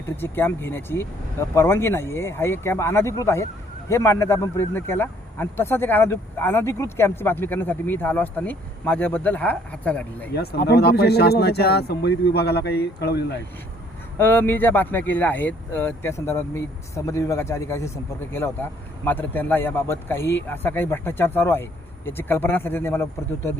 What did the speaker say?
मिलिटरीची camp घेण्याची परवानगी नाही आहे. हा एक कॅम्प अनधिकृत आहेत हे मांडण्याचा आपण प्रयत्न केला आणि तसाच एक अनधिकृत कॅम्पची बातमी करण्यासाठी मी इथं आलो असताना माझ्याबद्दल हा हादसा घडलेला आहे. या संदर्भात आपण शासनाच्या संबंधित विभागाला काही कळवलेलं आहे? मी ज्या बातम्या केलेल्या आहेत त्या संदर्भात मी संबंधित विभागाच्या अधिकाऱ्याशी संपर्क केला होता. मात्र त्यांना याबाबत काही असा काही भ्रष्टाचार चालू आहे याची कल्पना नसल्याने त्यांनी मला प्रत्युत्तर.